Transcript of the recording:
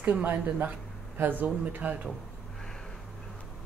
Gemeinde nach Person mit Haltung.